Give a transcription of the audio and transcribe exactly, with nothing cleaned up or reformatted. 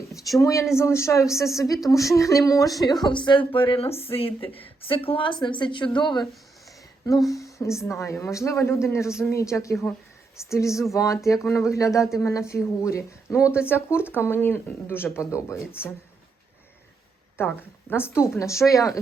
Чому я не залишаю все собі? Тому що я не можу його все переносити. Все класне, все чудове. Ну, не знаю, можливо, люди не розуміють, як його стилізувати, як воно виглядатиме на фігурі. Ну, от оця куртка мені дуже подобається. Так, наступне, що я.